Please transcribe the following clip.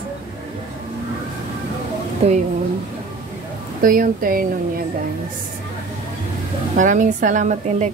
Ito yun. Ito yung terno niya, guys. Maraming salamat, Inday.